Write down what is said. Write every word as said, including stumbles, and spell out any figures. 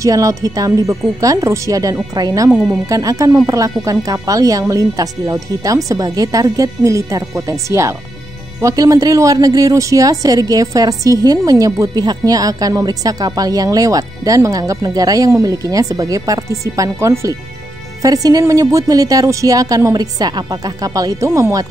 Ujian Laut Hitam dibekukan, Rusia dan Ukraina mengumumkan akan memperlakukan kapal yang melintas di Laut Hitam sebagai target militer potensial. Wakil Menteri Luar Negeri Rusia Sergei Vershinin menyebut pihaknya akan memeriksa kapal yang lewat dan menganggap negara yang memilikinya sebagai partisipan konflik. Vershinin menyebut militer Rusia akan memeriksa apakah kapal itu memuat